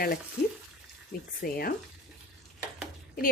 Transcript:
ഇളക്കി മിക്സ് ചെയ്യാം. ഇനി